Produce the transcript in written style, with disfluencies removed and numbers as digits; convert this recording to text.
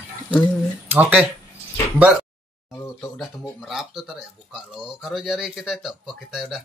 Okey. Ba lalu tu udah tembu merap tu tadi buka lo karo jari kita tu apa kita udah.